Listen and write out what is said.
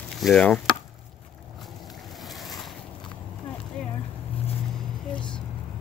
Yeah. Right there. Here's.